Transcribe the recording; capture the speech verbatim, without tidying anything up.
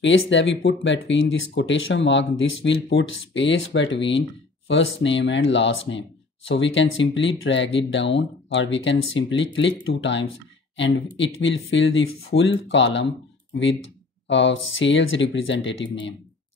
Space that we put between this quotation mark, this will put space between first name and last name. So we can simply drag it down, or we can simply click two times and it will fill the full column with a sales representative name.